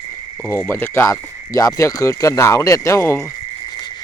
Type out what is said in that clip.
โอ้โหบรรยากาศยามเที่ยงคืนก็หนาวเน็ตนะผม